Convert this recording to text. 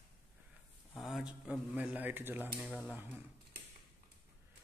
आज अब मैं लाइट जलाने वाला हूँ।